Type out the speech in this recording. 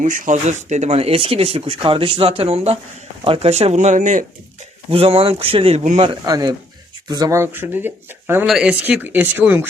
Hazır dedim, hani eski nesil kuş. Kardeşi zaten onda. Arkadaşlar, bunlar hani bu zamanın kuşları değil. Bunlar hani bu zamanın kuşları değil. Hani bunlar eski eski oyun.